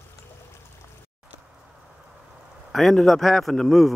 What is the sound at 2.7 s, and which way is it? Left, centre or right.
A man's voice, centre.